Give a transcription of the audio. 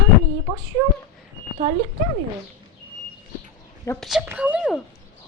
Terliği basıyorum. Terlik gelmiyor. Yapışıp kalıyor.